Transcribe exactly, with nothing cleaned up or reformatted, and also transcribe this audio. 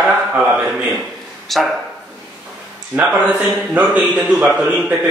Ala Bermeo? Sara. Napardezen nork egiten du Bartolin Pepe?